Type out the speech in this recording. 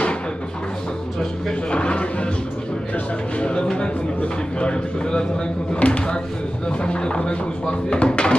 Lewą ręką nie prosimy, tylko że lewą ręką to tak, źle samą lewą ręką już łatwiej.